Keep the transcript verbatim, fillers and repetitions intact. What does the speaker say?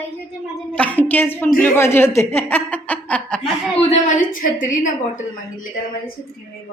केस पण ब्लू पाहिजे होते. उद्या माझी छत्री ना बॉटल मागितले, कारण माझी छत्री नाही.